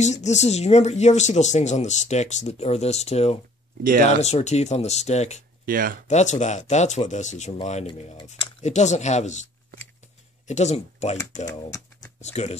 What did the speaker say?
This is, you remember, you ever see those things on the sticks that are this too? The dinosaur teeth on the stick. Yeah. That's what this is reminding me of. It doesn't have as, it doesn't bite though as good as.